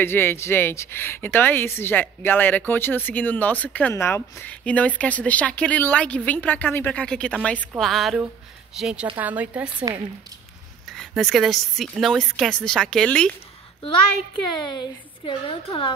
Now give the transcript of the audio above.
Gente. Então é isso, já, galera. Continua seguindo o nosso canal. E não esquece de deixar aquele like. Vem pra cá, que aqui tá mais claro. Gente, já tá anoitecendo. Não esquece de deixar aquele like, se inscrever no canal.